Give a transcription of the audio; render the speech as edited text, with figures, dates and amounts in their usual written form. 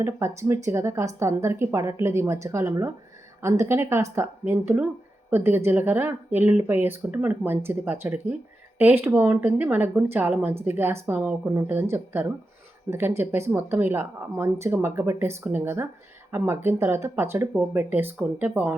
అంటే పచ్చిమిర్చి కదా, కాస్త అందరికీ పడట్లేదు ఈ మధ్యకాలంలో. అందుకనే కాస్త మెంతులు, కొద్దిగా జీలకర్ర, ఎల్లుల్లిపాయ వేసుకుంటే మనకు మంచిది. పచ్చడికి టేస్ట్ బాగుంటుంది, మనకు కూడా చాలా మంచిది, గ్యాస్ ఫామ్ అవ్వకుండా ఉంటుందని చెప్తారు. అందుకని చెప్పేసి మొత్తం ఇలా మంచిగా మగ్గబెట్టేసుకున్నాం కదా, ఆ మగ్గిన తర్వాత పచ్చడి పోపు పెట్టేసుకుంటే బాగుంటుంది.